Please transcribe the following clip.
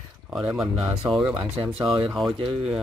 Thôi để mình show các bạn xem sơ thôi chứ.